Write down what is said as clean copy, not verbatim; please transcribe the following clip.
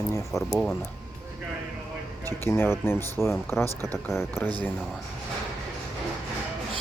Не фарбована. Тільки не одним слоєм, краска така, як резинова.